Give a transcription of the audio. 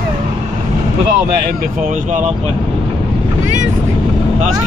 We've all met him before as well, haven't we? That's